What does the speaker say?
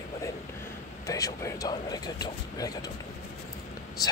Within a very short period of time. Really good talk, really good talk to them.